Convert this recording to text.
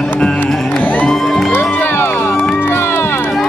Good job. Good job.